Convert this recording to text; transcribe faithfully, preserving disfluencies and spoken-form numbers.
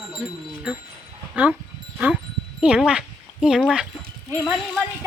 เอาเอาเอาอีหยังวะอีหยังวะ นี่มานี่มานี่。